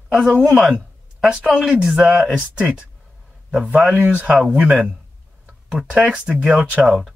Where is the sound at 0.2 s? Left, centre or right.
Centre.